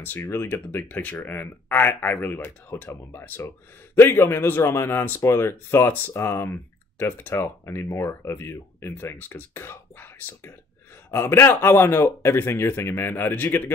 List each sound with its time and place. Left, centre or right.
0.0 s a man's voice: left